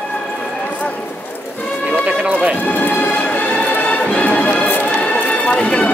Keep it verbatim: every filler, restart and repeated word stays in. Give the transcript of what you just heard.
Y botes que no lo ve.